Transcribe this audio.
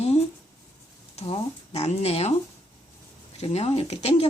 더 남네요. 그러면 이렇게 당겨.